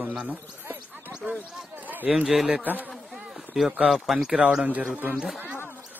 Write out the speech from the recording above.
ఉన్నాను. ఏం చేయలేక ఈ యొక్క పనికి రావడం జరుగుతుంది.